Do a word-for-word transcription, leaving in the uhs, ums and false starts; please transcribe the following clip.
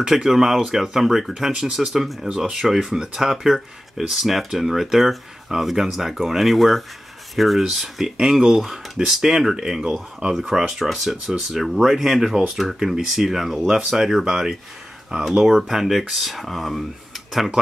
Particular model's got a thumb break retention system, as I'll show you from the top here. It's snapped in right there. Uh, the gun's not going anywhere. Here is the angle, the standard angle of the cross draw sit. So this is a right-handed holster, going to be seated on the left side of your body, uh, lower appendix, um, ten o'clock.